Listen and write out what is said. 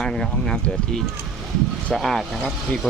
นะครับห้องน้ำแต่ละที่ สะอาดนะครับมีคน